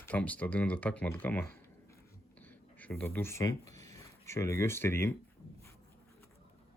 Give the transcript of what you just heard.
Tam stadını da takmadık ama şurada dursun. Şöyle göstereyim.